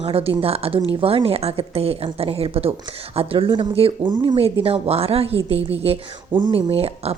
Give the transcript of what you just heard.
ಮಾಡೋದ್ರಿಂದ ಅದು ನಿವಾರಣೆ ಆಗುತ್ತೆ ಅಂತಲೇ ಹೇಳ್ಬೋದು. ಅದರಲ್ಲೂ ನಮಗೆ ಹುಣ್ಣಿಮೆ ದಿನ ವಾರಾಹಿ ದೇವಿಗೆ ಹುಣ್ಣಿಮೆ.